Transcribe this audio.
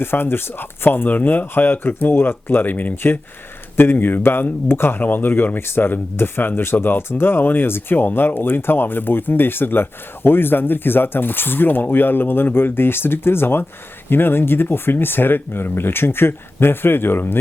Defenders fanlarını hayal kırıklığına uğrattılar eminim ki. Dediğim gibi ben bu kahramanları görmek isterdim Defenders adı altında ama ne yazık ki onlar olayın tamamıyla boyutunu değiştirdiler. O yüzdendir ki zaten bu çizgi roman uyarlamalarını böyle değiştirdikleri zaman inanın gidip o filmi seyretmiyorum bile. Çünkü nefret ediyorum.